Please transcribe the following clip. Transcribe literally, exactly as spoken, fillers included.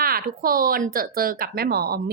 ทุกคนเจอเจอกับแม่หมอออม